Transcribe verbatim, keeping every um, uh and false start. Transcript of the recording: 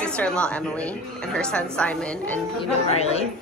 Sister-in-law Emily and her son Simon and you know Riley.